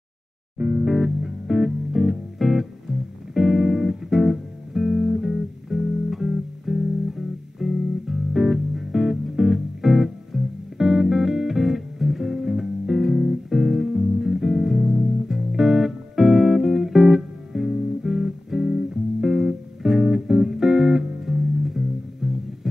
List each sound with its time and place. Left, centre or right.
0.7 s music: centre